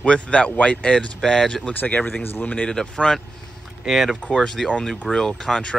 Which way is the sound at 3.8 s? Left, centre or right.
Centre.